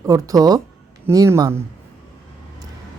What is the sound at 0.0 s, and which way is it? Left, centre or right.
Speech, centre.